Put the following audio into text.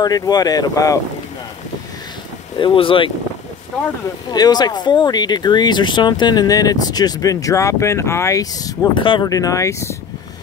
Started what at about? It was like 40 degrees or something, and then it's just been dropping ice. We're covered in ice.